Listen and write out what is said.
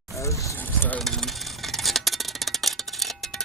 Alright, let's just get started, man.